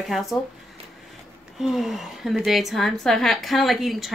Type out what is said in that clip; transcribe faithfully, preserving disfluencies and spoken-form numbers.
Castle in the daytime. So I kind of like eating Chinese.